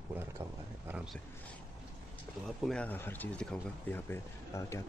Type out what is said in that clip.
पूरा रखा हुआ है आराम से। तो आपको मैं हर चीज़ दिखाऊंगा यहाँ पे क्या।